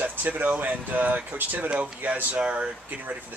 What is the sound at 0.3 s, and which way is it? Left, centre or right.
Speech, right.